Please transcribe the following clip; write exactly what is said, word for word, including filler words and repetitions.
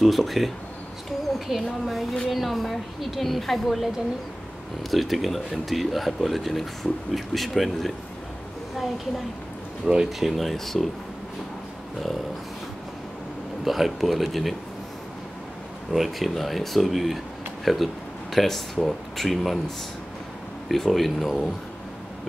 Stool's okay? Stool okay, normal, urine normal, eating mm. hypoallergenic. Mm, so you're taking an anti-hypoallergenic food. Which, which brand is it? Royal K nine. Royal K nine. So uh, the hypoallergenic Royal K nine. So we have to test for three months before we know.